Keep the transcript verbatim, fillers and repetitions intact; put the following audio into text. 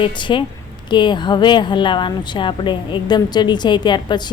છે કે હવે હલાવવાનું છે આપણે, એકદમ ચડી જાય ત્યાર પછી.